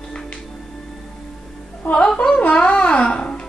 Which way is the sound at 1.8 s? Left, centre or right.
Left.